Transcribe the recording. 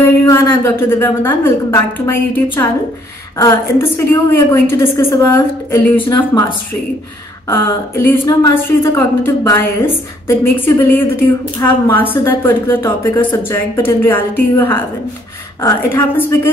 Everyone, I'm Dr. Divya Madaan. Welcome back to my YouTube channel. In this video, we are going to discuss about illusion of mastery. Illusion of mastery is a cognitive bias that makes you believe that you have mastered that particular topic or subject, but in reality you haven't. It happens because